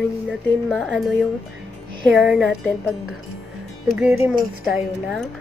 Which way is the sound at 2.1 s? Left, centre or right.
Centre.